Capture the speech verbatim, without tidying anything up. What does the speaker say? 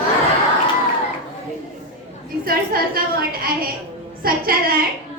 मिसळ सरचा word आहे सच्चा लाड.